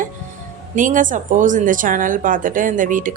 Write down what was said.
நீங்கள் சப்போஸ் இந்த சேனல் பார்த்துட்டு இந்த வீட்டுக்கு